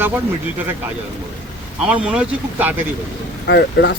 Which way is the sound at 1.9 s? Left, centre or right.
Centre.